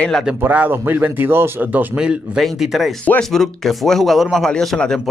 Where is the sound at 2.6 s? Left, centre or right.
Centre.